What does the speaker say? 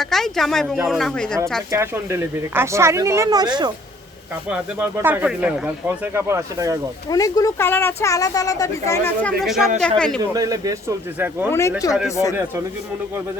টাকায় জামা এবং ওড়না হয়ে যাচ্ছে। আচ্ছা, cash on delivery. আর শাড়ি নিলে 900। কাপড় হাতে পাওয়ার পর টাকা দিলে হবে। আর ফলসের কাপড় 80 টাকা গজ। অনেকগুলো কালার আছে, আলাদা আলাদা ডিজাইন আছে, আমরা সব দেখাই নিব। এগুলো বেশ চলতেছে এখন। অনেক চলতেছে। আছে, অনেকজন মনে করবে।